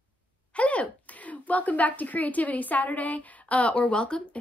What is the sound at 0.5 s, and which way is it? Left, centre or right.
Speech, left.